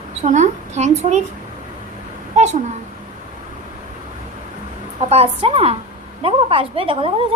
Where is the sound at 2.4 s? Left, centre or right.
Right.